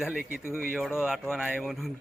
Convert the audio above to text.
झाले की तू एवढं आठवण आहे म्हणून.